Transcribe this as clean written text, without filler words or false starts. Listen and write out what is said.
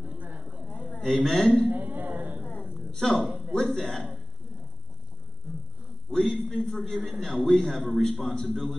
Amen? Amen. So, with that, we've been forgiven. Now we have a responsibility.